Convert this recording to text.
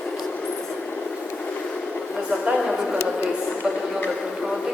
Одне завдання виконати з батальйону Дніпро-1.